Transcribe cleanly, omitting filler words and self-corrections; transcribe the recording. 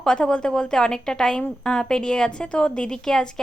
কথা বলতে বলতে অনেকটা টাইম পেরিয়ে গেছে। তো দিদিকে আজকে